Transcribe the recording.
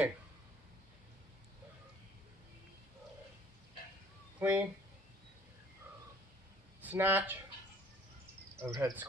Clean, snatch, overhead squat.